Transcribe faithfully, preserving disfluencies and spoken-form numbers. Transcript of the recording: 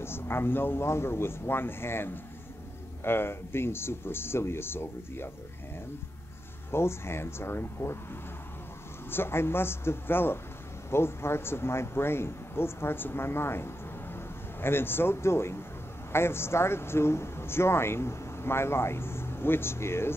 I'm no longer with one hand uh, being supercilious over the other hand. Both hands are important. So I must develop both parts of my brain, both parts of my mind. And in so doing, I have started to join my life, which is